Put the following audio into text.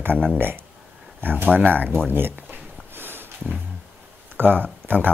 เท่านั้นแหละ หัวหน้าหงุดหงิด ก็ต้องทำ